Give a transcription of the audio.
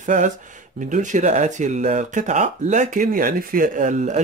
التلفاز من دون شراء هذه القطعة، لكن يعني في.